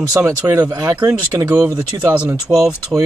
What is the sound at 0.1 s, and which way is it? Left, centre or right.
Speech, right.